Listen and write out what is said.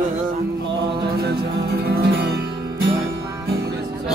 Bolajon.